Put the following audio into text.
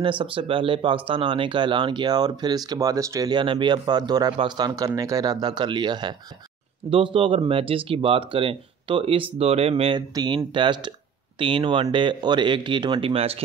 ने सबसे पहले पाकिस्तान आने का ऐलान किया और फिर इसके बाद ऑस्ट्रेलिया ने भी अब दौरा पाकिस्तान करने का इरादा कर लिया है। दोस्तों, अगर मैचेस की बात करें तो इस दौरे में 3 test, 3 one day और 1 T20 match.